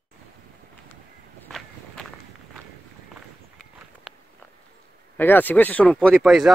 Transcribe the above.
Ragazzi, questi sono un po' di paesaggi.